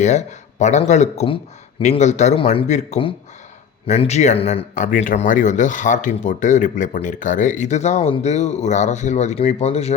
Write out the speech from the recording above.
படங்களுக்கும் நீங்கள் தரும் அன்பிற்கும் நன்றி அண்ணன் அப்படின்ற மாதிரி வந்து ஹார்ட்டின் போட்டு ரிப்ளை பண்ணியிருக்காரு. இதுதான் வந்து ஒரு அரசியல்வாதிக்கும் இப்போ வந்து.